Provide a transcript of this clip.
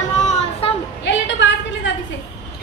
मौसम। ले लड्डू बात कर ले दादी से।